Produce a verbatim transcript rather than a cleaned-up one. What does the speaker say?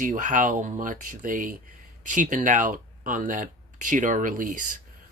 You how much they cheapened out on that Cheetor release.